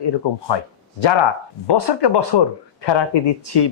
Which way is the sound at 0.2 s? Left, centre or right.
Left.